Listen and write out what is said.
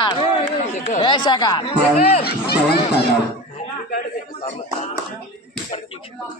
A Shekhar. 7 Pratap.